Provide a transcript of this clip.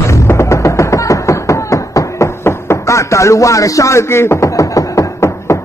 Kadaluwarsa iki.